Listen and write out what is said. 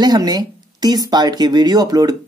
हमने 30 पार्ट के video upload.